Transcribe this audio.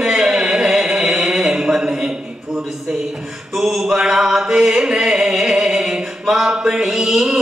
ने, मने भी फुर्से तू बना दे ने, मापनी।